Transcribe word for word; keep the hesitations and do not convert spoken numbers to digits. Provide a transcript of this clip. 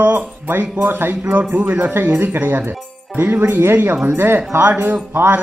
பைக்கோ சைக்கிளோ two வீலர்ஸோ எதுவும் கிடையாது. Delivery area வந்து காடு, பாறை.